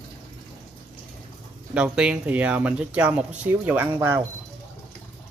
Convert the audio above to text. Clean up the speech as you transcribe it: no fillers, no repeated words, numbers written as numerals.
Đầu tiên thì mình sẽ cho một xíu dầu ăn vào.